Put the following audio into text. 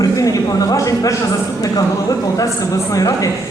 Припиненню повноважень першого заступника голови Полтавської обласної ради.